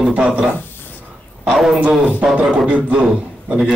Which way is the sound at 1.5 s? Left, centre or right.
Centre.